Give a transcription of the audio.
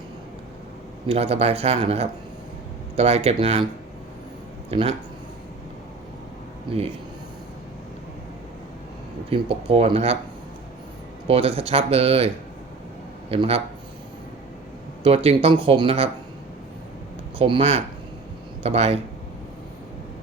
มีรอยตะไบข้างเห็นไหมครับ ตะไบเก็บงาน เห็นไหม นี่ พิมพ์ปกโพเห็นไหมครับ โพจะชัดๆเลย เห็นไหมครับ ตัวจริงต้องคมนะครับ คมมาก ตะไบ